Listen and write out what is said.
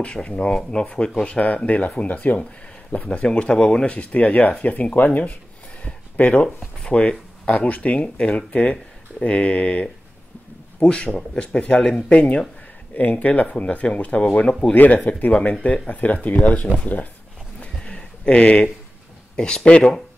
No fue cosa de la Fundación. La Fundación Gustavo Bueno existía ya hacía 5 años, pero fue Agustín el que puso especial empeño en que la Fundación Gustavo Bueno pudiera efectivamente hacer actividades en la ciudad. Espero